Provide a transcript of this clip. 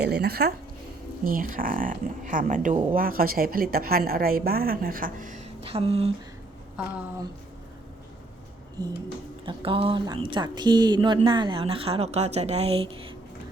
เลยนะคะ นี่ค่ะพามาดูว่าเขาใช้ผลิตภัณฑ์อะไรบ้างนะคะ ทำ นี่แล้วก็หลังจากที่นวดหน้าแล้วนะคะ เราก็จะได้